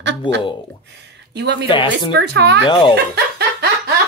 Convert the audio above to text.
Whoa. You want me to whisper talk? No.